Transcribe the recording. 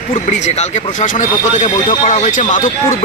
ব্রিজে কালকে প্রশাসনের পক্ষ থেকে বৈঠক করা হয়েছে। মাধবপুর।